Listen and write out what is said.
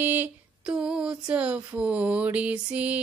तूच फोडिसी.